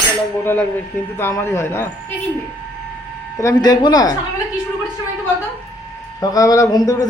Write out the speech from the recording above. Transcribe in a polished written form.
এটা লাগবে, ওটা লাগবে, কিন্তু তো আমারই হয় না। কে কিনবে? তাহলে আমি দেখবো না। সকালবেলা কি শুরু করেছিস আমাকে একটু বলতো? সকালবেলা ঘুম থেকে উঠে।